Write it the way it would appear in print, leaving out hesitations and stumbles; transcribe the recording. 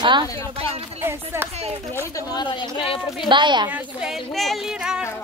Ah. Vaya.